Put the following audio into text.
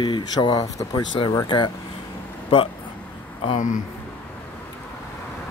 Show off the place that I work at, but.